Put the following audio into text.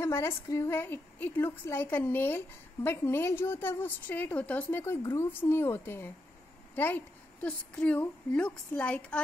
हमारा स्क्रू है, it looks like a nail, but nail जो होता है वो स्ट्रेट होता है, उसमें कोई ग्रूव्स नहीं होते हैं, राइट। तो screw looks like a